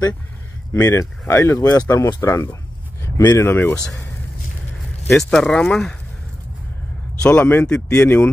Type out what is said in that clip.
Miren, ahí les voy a estar mostrando. Miren, amigos, esta rama solamente tiene un